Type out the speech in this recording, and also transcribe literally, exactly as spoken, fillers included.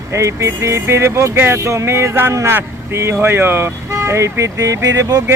এই পৃথিবীর বুকে তুমি জান্নাতি হইও, এই পৃথিবীর বুকে।